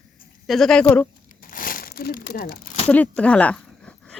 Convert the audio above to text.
त्याचं काय करू? चुलीत घाला. चुलीत घाला.